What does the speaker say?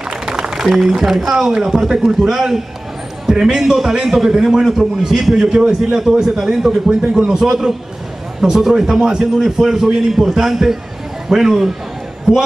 Encargado de la parte cultural, tremendo talento que tenemos en nuestro municipio. Yo quiero decirle a todo ese talento que cuenten con nosotros. Nosotros estamos haciendo un esfuerzo bien importante. Bueno,